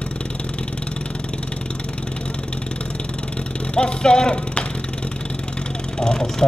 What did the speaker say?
Pozor! A.